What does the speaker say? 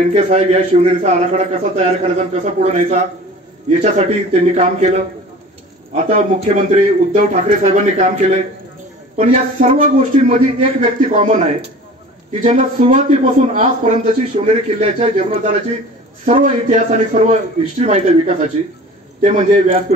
बेनके साहेब या शिवनेरीचा आराखडा कसा तयार करायचा आणि कसा पुढे न्यायचा याच्यासाठी त्यांनी काम केलं. आता मुख्यमंत्री उद्धव ठाकरे साहेबांनी काम केलंय. पण या सर्व गोष्टींमध्ये एक व्यक्ती कॉमन आहे की ज्यांना सुरुवातीपासून आजपर्यंतची शिवनेरी किल्ल्याच्या जीर्णोद्धाराची सर्व इतिहास आणि सर्व हिस्ट्री माहिती आहे विकासाची, ते म्हणजे व्यासपीठ.